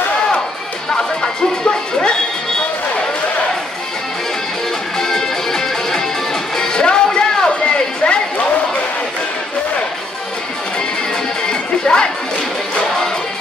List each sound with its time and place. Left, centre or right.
0.9 s music: left
4.9 s music: centre
7.2 s a sound: left
11.4 s music: left